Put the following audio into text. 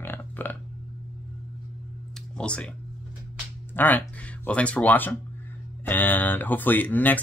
It, but we'll see. All right. Well, thanks for watching, and hopefully next